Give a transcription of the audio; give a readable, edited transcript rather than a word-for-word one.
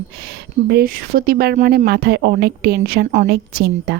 বৃহস্পতিবার মানে মাথায় অনেক টেনশন, অনেক চিন্তা।